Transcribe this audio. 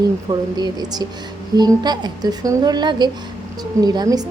হিং ফোড়ন দিয়ে দিচ্ছি। হিংটা এত সুন্দর লাগে, নিরামিষ।